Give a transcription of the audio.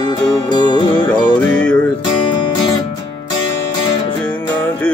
the Lord, all the earth. Sing unto